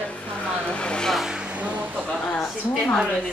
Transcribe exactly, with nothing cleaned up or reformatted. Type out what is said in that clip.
様の方が物とか知ってはるんです。